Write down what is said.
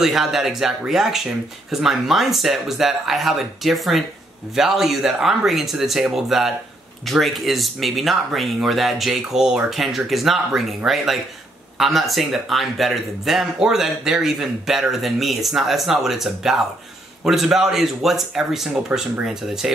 Had that exact reaction because my mindset was that I have a different value that I'm bringing to the table that Drake is maybe not bringing, or that J. Cole or Kendrick is not bringing, right? Like, I'm not saying that I'm better than them or that they're even better than me. That's not what it's about. What it's about is what's every single person bringing to the table.